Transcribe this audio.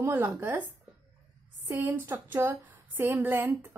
Homologous, same structure, same length.